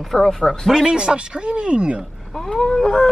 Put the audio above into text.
For real, for real. What do you mean stop screaming? Oh.